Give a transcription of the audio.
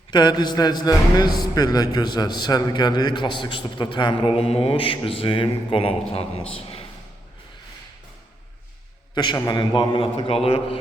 Dəyərli izləyicilərimiz, belə gözəl, səliqəli, klassik üslubda təmir olunmuş bizim qonaq otağımız. Döşəmənin laminatı qalıb.